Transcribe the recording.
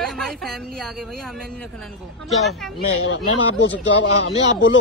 हमारी फैमिली आ गई भैया, हमें नहीं रखना इनको। क्या मैम आप बोल सकते हो, आप नहीं आप बोलो।